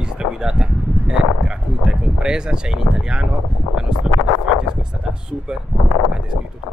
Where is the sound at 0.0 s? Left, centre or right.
Centre.